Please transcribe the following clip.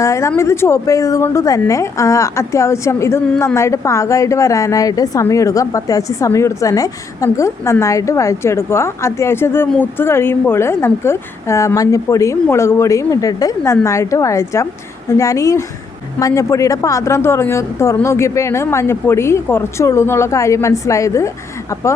നമ്മിത് ചോപ്പ് ചെയ്തത് കൊണ്ട് തന്നെ അത്യാവശ്യം ഇതൊന്ന് നന്നായിട്ട് പാകമായിട്ട് വരാനായിട്ട് സമയമെടുക്കും. അപ്പോൾ അത്യാവശ്യം സമയമെടുത്ത് തന്നെ നമുക്ക് നന്നായിട്ട് വഴച്ചെടുക്കുക. അത്യാവശ്യം ഇത് മൂത്ത് കഴിയുമ്പോൾ നമുക്ക് മഞ്ഞൾപ്പൊടിയും മുളക് പൊടിയും ഇട്ടിട്ട് നന്നായിട്ട് വഴറ്റാം. ഞാനീ മഞ്ഞപ്പൊടിയുടെ പാത്രം തുറന്നു നോക്കിയപ്പോഴാണ് മഞ്ഞപ്പൊടി കുറച്ചുള്ളൂ എന്നുള്ള കാര്യം മനസ്സിലായത്. അപ്പോൾ